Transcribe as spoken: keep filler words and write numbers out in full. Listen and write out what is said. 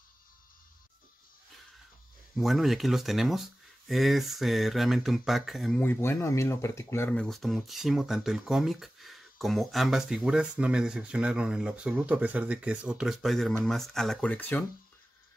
Bueno, y aquí los tenemos. Es eh, realmente un pack muy bueno. A mí en lo particular me gustó muchísimo, tanto el cómic como ambas figuras. No me decepcionaron en lo absoluto, a pesar de que es otro Spider-Man más a la colección.